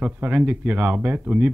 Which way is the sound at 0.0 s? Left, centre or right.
Centre.